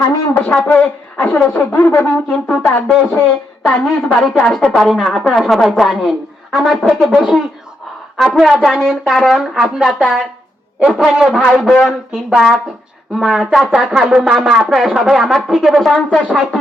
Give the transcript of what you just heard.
শামীম সাথে আসলে সে দীর্ঘদিন কিন্তু তার দেশে তার নিজ বাড়িতে আসতে পারে না, আপনারা সবাই জানেন, আমার থেকে বেশি আপনারা জানেন, কারণ আপনারা তার স্থানীয় ভাই বোন কিংবা মা, চাচা, খালু, মামা, আপনারা সবাই আমার থেকে বেশি 50-60।